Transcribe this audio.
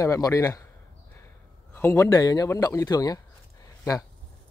Bạn bỏ đi nè. Không vấn đề nhá, vẫn đậu như thường nhá. Nè.